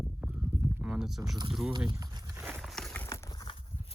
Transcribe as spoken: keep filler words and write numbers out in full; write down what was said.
У мене це вже другий.